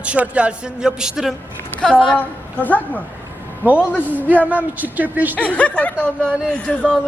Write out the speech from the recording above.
Tişört gelsin, yapıştırın. Kazak. Sağlam. Kazak mı? Ne oldu, siz bir hemen bir çirkefleştiniz ufaktan yani cezalı.